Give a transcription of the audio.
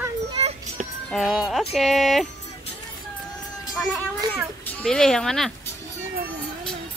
Oke. Mana yang mana? Pilih yang mana?